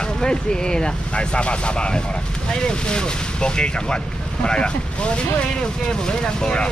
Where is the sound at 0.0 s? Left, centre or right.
Centre.